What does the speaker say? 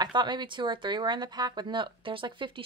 I thought maybe 2 or 3 were in the pack, but no, there's like 50